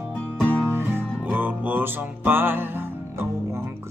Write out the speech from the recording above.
The world was on fire, no one could.